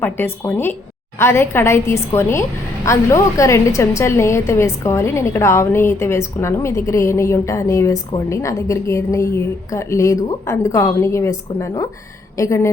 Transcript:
పట్టేసుకొని అదే కడాయి తీసుకొని అందులో ఒక 2 చెంచాలు నెయ్యి అయితే వేసుకోవాలి. నేను ఇక్కడ ఆవు నెయ్యి అయితే వేసుకున్నాను. మీ దగ్గర ఏ నెయ్యి ఉంటే ఆ నెయ్యి వేసుకోండి. నా దగ్గర గేదె నెయ్యి లేదు, అందుకు ఆవు నెయ్యి వేసుకున్నాను. ఇక్కడ నేను